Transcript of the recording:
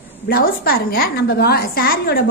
Blouse பாருங்க, நம்ம சாரியோட.